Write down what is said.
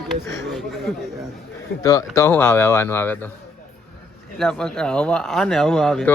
તો શું આવે? હવાનું આવે તો? એટલે હવા આને હવા આવે.